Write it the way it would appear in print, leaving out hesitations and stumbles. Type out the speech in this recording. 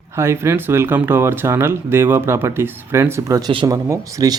Hi friends, welcome to our channel Deva Properties. Friends, ఇప్పుడు వచ్చేసి మనము శ్రీ